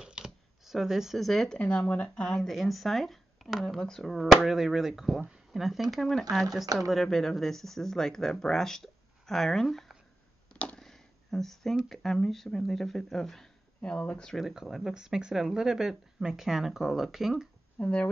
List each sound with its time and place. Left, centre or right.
0.0 s shuffling cards: centre
1.6 s speech: centre
2.2 s speech: centre
3.6 s speech: centre
10.5 s a sound: left
10.8 s a sound: centre
11.9 s speech: centre
13.7 s speech: centre
14.3 s speech: centre
17.7 s speech: left